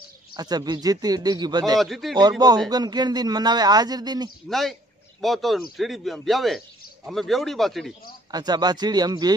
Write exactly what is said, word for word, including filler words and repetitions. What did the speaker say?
अच्छा भी जीती डिगी बदे। हाँ, जीती और वो हुगन किन दिन मनावे? आज दिन? नहीं, वो तो चिड़ी ब्यावे, हमें ब्यावड़ी बा चिड़ी। अच्छा बा चिड़ी हम।